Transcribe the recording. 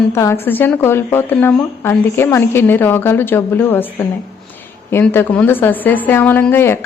ఎంత ఆక్సిజన్ కోల్పోతున్నామో అందుకే మనకి ఇన్ని రోగాలు జబ్బులు వస్తున్నాయి. ఇంతకుముందు సస్యశ్యామలంగా.